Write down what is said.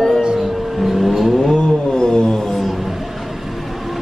Oh.